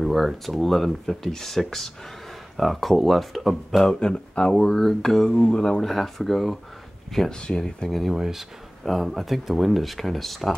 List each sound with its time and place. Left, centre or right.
0.0 s speech: centre
3.8 s speech: centre
5.3 s speech: centre
5.9 s speech: centre
7.3 s speech: centre
8.0 s speech: centre